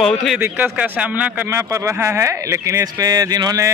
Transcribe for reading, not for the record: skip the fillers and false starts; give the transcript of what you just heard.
बहुत ही दिक्कत का सामना करना पड़ रहा है, लेकिन इस पे जिन्होंने।